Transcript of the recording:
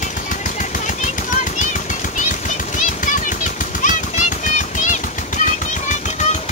11, 12, 13, 14, 15, 16, 17, 18, 19, 20, 21.